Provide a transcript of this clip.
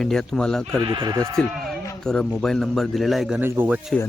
मेंढ्या तुम्हाला खरेदी करायच्या असतील तर मोबाईल नंबर दिलेला आहे गणेश भाऊ.